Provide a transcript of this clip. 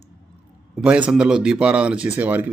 ఉభయ సందర్లో దీపారాధన చేసే వారికి.